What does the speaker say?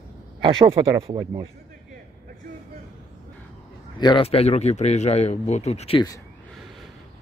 А що фотографувати можна? Я раз 5 років приїжджаю, бо тут вчився.